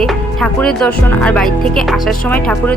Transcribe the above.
ঠাকুরের দর্শন আর বাড়ির থেকে আসার সময় ঠাকুরের।